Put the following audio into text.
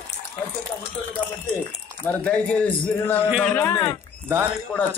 ఖచ్చితంగా ఉంటుంది. కాబట్టి మరి దయచేసి సూర్యనారాయణ దానికి కూడా.